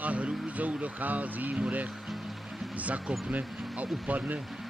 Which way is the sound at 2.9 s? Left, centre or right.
Right.